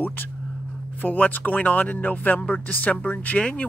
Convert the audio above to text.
for what's going on in November, December, and January.